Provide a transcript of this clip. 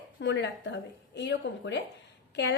মনে রাখতে হবে এইরকম করে।